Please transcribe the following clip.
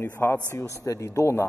Bonifatius, der die Donau.